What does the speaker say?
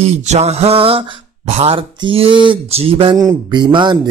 जहां भारतीय जीवन बीमा।